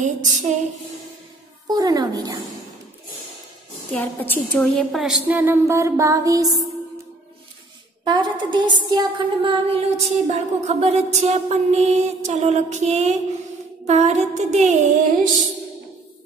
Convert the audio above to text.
છે. પૂર્ણ વિરામ. ત્યાર પછી જોઈએ પ્રશ્ન નંબર 22. ભારત દેશ કયા ખંડમાં આવેલો છે? બાળકો, ખબર જ છે આપણને. ચાલો લખીએ, ભારત દેશ.